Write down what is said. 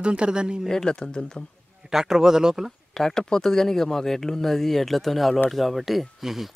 దున్నుతారు దాన్ని? ఎడ్లతో దున్నుతాం. ట్రాక్టర్ పోదా లోపల? ట్రాక్టర్ పోతుంది కానీ ఇక మాకు ఎడ్లు ఉన్నది, ఎడ్లతోనే అలవాటు కాబట్టి.